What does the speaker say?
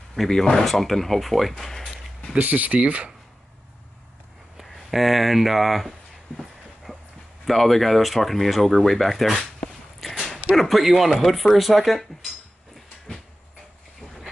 Maybe you learned something, hopefully. This is Steve. And the other guy that was talking to me is Ogre way back there. I'm going to put you on the hood for a second.